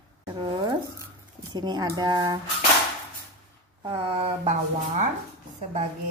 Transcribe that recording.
Terus di sini ada bawang sebagai